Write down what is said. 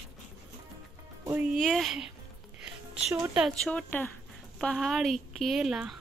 और ये है छोटा छोटा पहाड़ी केला।